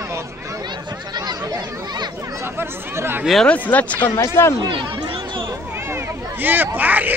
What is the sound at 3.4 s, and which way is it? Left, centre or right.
Speech, centre.